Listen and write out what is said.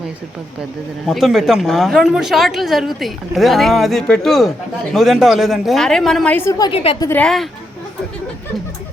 మైసూర్ పాక్ పెద్దదిరా. మొత్తం పెట్టమ్మా. 2-3 షార్ట్లు జరుగుతాయి. అదే అది పెట్టు. నువ్వు తింటావా లేదంటే? అరే మన మైసూర్ పాకే పెద్దదిరా.